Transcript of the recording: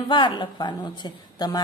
વાર લખવાનો છે. તમારે.